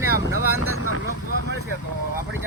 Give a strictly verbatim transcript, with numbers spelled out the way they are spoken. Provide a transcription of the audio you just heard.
આમ નવા અંદાજમાં બ્લોગ જોવા મળશે તો આપણી.